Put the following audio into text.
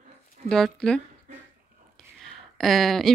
Dörtlü.